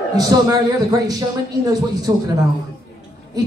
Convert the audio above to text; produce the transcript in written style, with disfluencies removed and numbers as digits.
You saw him earlier, the greatest showman. He knows what he's talking about. He